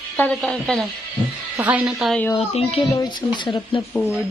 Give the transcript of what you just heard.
Tara, kain ka na. Kakain na tayo. Thank you, Lord, sa masarap na food.